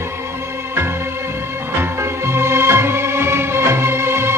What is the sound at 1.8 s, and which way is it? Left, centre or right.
Music, right.